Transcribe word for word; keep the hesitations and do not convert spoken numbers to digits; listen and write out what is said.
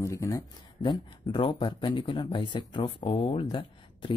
പറഞ്ഞിരിക്കുന്നത്. Then draw perpendicular bisector of all the three.